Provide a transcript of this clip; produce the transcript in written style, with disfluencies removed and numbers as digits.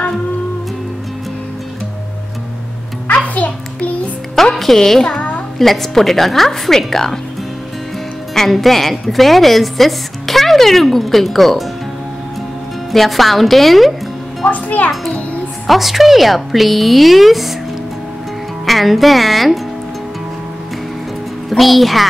Africa, please. Okay, let's put it on Africa. And then where is this kangaroo Google go? They are found in Australia, please. Australia, please. And then we have